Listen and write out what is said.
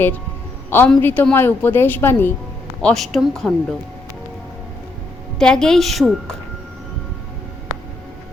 অমৃতময় উপদেশবাণী, অষ্টম খণ্ড। ত্যাগেই সুখ।